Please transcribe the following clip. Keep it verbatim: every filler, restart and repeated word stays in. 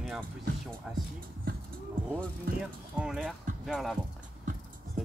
On est en position assise, revenir en l'air vers l'avant.